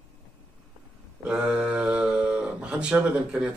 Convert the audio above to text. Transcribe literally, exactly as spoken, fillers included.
آه، محدش ابدا كان.